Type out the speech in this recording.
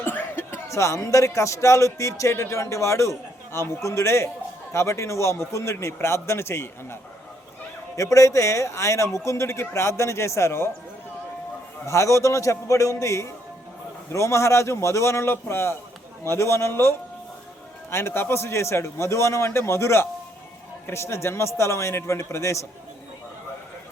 So అందరి కష్టాలు తీర్చేటటువంటి వాడు ఆ ముకుందుడే, కాబట్టి నువ్వు ఆ ముకుందుడిని ప్రార్థన చెయ్యి అన్నారు. ఎప్పుడైతే ఆయన ముకుందుడికి ప్రార్థన చేశారో, భాగవతంలో చెప్పబడి ఉంది, ధ్రువ మహారాజు మధువనంలో ఆయన తపస్సు చేశాడు. మధువనం అంటే మధుర, కృష్ణ జన్మస్థలం అయినటువంటి ప్రదేశం.